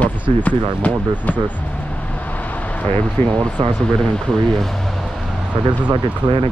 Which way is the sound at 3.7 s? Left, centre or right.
Centre.